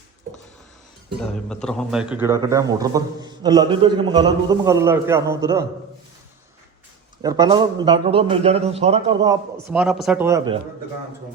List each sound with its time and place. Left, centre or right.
1.2 s a man's voice: centre
7.2 s a man's voice: centre